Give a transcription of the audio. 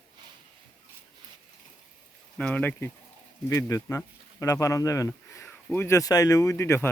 না, ওটা কি বিদ্যুৎ না? ওটা পারান যাবে না। ওই যে চাইলে ওই দুইটা।